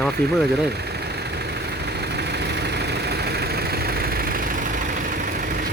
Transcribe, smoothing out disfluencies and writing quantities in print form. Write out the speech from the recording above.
ว่าฝีมืออยู่เด้